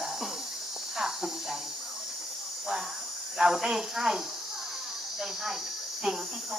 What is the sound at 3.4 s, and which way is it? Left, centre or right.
Speech, centre.